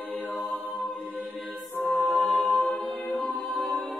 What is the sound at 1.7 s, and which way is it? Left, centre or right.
Music, left.